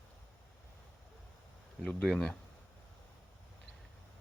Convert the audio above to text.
Людини.